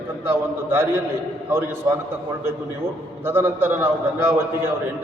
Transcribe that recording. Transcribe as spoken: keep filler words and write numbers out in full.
ಅಂತ ಒಂದು ದಾರಿಯಲ್ಲಿ ಅವರಿಗೆ ಸ್ವಾಗತ ಕೊಡಬೇಕು ನೀವು. ತದನಂತರ ನಾವು ಗಂಗಾವತಿಗೆ ಅವರು.